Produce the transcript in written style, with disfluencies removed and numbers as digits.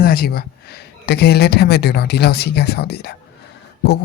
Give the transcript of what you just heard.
စားကြည့်ပါ။တကယ်လက်ထပ်မဲ့သူတော့ဒီလောက်စည်းကမ်းစောင့်သေးတာကို။